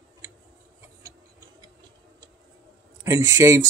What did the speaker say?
And shave